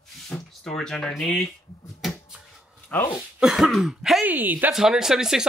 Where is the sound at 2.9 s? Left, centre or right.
Left.